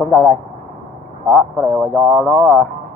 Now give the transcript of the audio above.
Xuống đây đây. Đó, có điều là do nó.